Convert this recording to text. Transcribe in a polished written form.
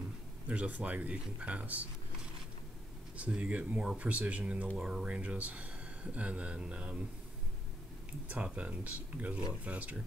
There's a flag that you can pass, so you get more precision in the lower ranges, and then top end goes a lot faster.